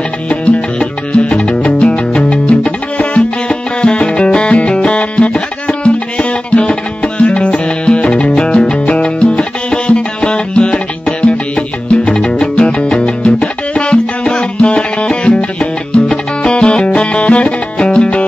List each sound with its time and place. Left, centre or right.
0.3 s music: left